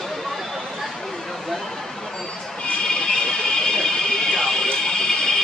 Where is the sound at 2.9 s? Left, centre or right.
Centre.